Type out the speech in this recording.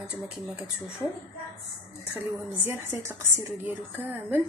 هانتوما كما كتشوفوا تخليوه مزيان حتى يطلق ال sirop ديالو كامل.